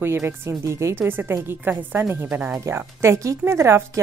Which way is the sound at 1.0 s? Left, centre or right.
Right.